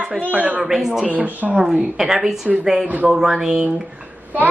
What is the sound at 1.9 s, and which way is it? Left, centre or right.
Speech, centre.